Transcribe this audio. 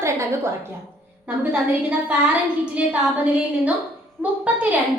അങ്ങ് കുറയ്ക്കുക. നമുക്ക് തന്നിരിക്കുന്ന ഫാരൻഹീറ്റിലെ താപനിലയിൽ നിന്നും 32.